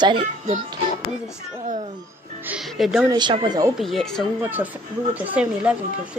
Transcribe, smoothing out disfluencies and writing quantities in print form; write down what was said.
The donut shop wasn't open yet, so we went to 7-Eleven because.